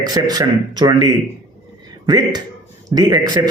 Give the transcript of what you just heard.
Exception. చూడండి, with the exception.